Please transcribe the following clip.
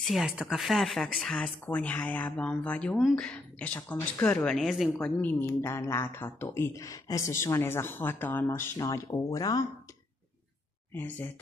Sziasztok! A Fairfax ház konyhájában vagyunk, és akkor most körülnézünk, hogy mi minden látható itt. Elsősorban ez a hatalmas nagy óra. Nézzétek.